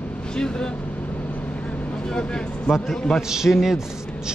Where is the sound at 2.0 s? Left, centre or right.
Left.